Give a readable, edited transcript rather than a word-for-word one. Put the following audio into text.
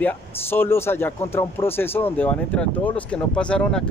Solos allá contra un proceso donde van a entrar todos los que no pasaron acá.